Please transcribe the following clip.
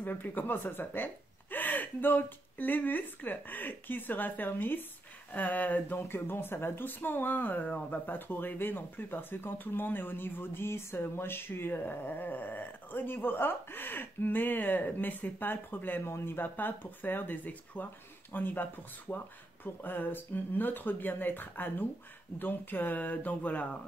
Même plus comment ça s'appelle. Donc, les muscles qui se raffermissent. Donc, bon, ça va doucement, hein, on va pas trop rêver non plus parce que quand tout le monde est au niveau 10, moi je suis au niveau 1, mais c'est pas le problème, on n'y va pas pour faire des exploits, on y va pour soi, pour notre bien-être à nous. Donc voilà.